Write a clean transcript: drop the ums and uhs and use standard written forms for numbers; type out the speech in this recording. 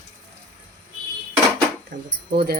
थांबा, होऊ द्या.